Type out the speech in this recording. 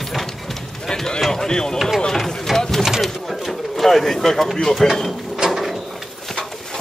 Nije on ovdje. Ajde, kako bilo.